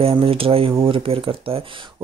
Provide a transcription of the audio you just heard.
Damage dry हो repair करता है।